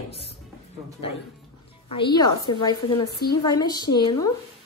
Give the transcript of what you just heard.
Pronto, vai. Aí, ó, você vai fazendo assim, vai mexendo.